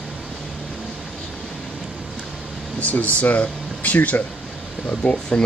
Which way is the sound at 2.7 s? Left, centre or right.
Left.